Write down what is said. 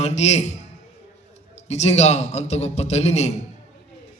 ఆంటీయే. నిజంగా అంత గొప్ప తల్లిని.